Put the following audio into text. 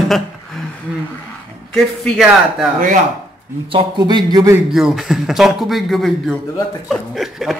Che figata! Raga, un sacco piglio piglio, un sacco piglio piglio. Dove lo attacchiamo? A